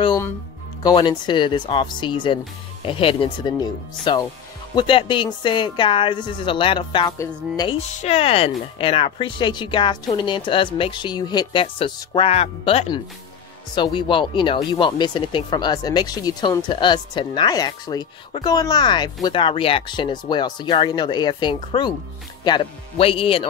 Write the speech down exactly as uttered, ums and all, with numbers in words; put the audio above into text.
Room going into this off season and heading into the new. So with that being said, guys, this is Atlanta Falcons Nation, and I appreciate you guys tuning in to us. Make sure you hit that subscribe button so we won't, you know, you won't miss anything from us. And make sure you tune to us tonight. Actually, we're going live with our reaction as well. So you already know the A F N crew got to weigh in.